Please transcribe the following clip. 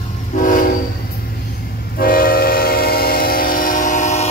(no speech)